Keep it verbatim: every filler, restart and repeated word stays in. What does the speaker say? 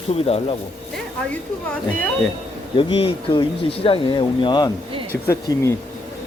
유튜브에다 하려고. 네? 아, 유튜브 하세요? 예, 예. 여기 그 임실시장에 오면 네. 즉석김이.